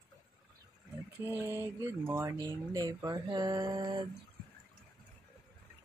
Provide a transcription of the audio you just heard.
Okay, good morning, neighborhood.